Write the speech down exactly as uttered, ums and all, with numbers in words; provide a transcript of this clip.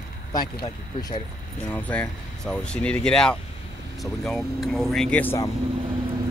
Thank you, thank you. Appreciate it. You know what I'm saying? So she need to get out. So we gonna come over here and get something.